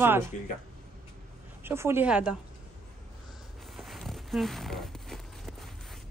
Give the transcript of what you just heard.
مشكل كاع. شوفوا لي هذا.